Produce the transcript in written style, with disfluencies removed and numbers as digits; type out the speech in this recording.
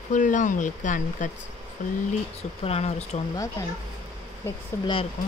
ஃபுல்லாக உங்களுக்கு அன்கட்ஸ், ஃபுல்லி சூப்பரான ஒரு stone work and ஃப்ளெக்சிபிளாக இருக்கும்.